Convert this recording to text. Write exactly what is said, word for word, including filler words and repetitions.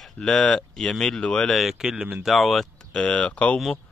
لا يمل ولا يكل من دعوة قومه.